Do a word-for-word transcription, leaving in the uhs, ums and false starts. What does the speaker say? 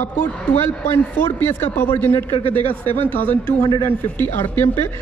आपको twelve point four P S का power generate करके देगा seven thousand two hundred fifty R P M पे।